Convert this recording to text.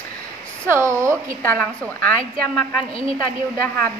So, kita langsung aja makan. Ini tadi udah habis.